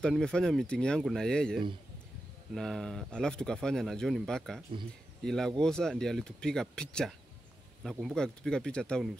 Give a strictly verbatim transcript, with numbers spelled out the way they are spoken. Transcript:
Nimefanya meeting yangu na yeye Mm. na alafu tukafanya na John Mbaka. Mm-hmm. Ilagosa ndiye alitupiga picha. Nakumbuka akitupiga picha town.